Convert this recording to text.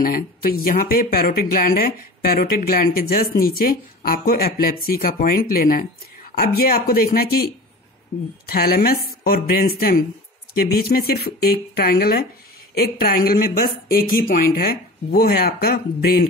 है। तो यहाँ पे पैरोटिड ग्लैंड है, पैरोटिड ग्लैंड के जस्ट नीचे आपको एपिलेप्सी का पॉइंट लेना है। अब ये आपको देखना है कि थैलेमस और ब्रेनस्टेम के बीच में सिर्फ एक ट्रायंगल है, एक ट्रायंगल में बस एक ही पॉइंट है, वो है आपका ब्रेन।